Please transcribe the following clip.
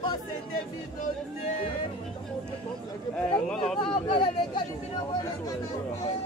Bosende bino te. Lekani bino bolekana te.